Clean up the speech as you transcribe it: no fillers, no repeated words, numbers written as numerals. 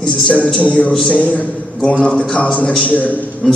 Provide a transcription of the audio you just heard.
He's a 17-year-old senior going off to college next year. I'm